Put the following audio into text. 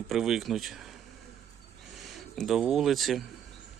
Привикнуть до вулиці.